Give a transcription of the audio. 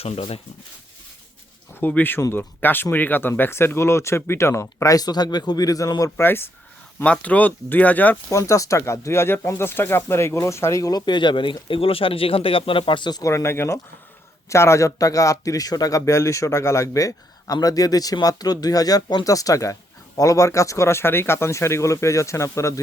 দেখেন, খুবই সুন্দর কাশ্মীরি কাতান, ব্যাকসাইডগুলো হচ্ছে পিটানো। প্রাইস তো থাকবে খুবই রিজনেবল প্রাইস, মাত্র 2050 টাকা। 2050 টাকা আপনারা এগুলো শাড়িগুলো পেয়ে যাবেন। এগুলো শাড়ি যেখান থেকে আপনারা পারচেস করেন না কেন 4000 টাকা, 3800 টাকা, 4200 টাকা লাগবে। আমরা দিয়ে দিচ্ছি মাত্র 2050 টাকায়। অল ওভার কাজ করা শাড়ি, কাতান শাড়িগুলো পেয়ে যাচ্ছেন আপনারা।